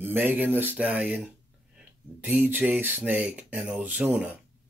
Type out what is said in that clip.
Megan Thee Stallion, DJ Snake, and Ozuna.